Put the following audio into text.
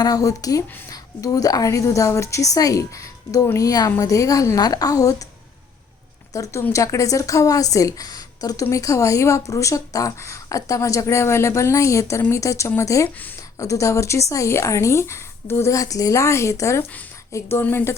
आहोत की दूध आणि दुधावरची साई दोन्ही यामध्ये घालणार आहोत. तर तुमच्याकडे जर खवा असेल तर तुम्ही खवाही वापरू शकता. आत्ता माझ्याकडे अवेलेबल नाही आहे, तर मी त्याच्यामध्ये दुधावरची साई आणि दूध घातलेलं आहे. तर 1-2 मिनटं.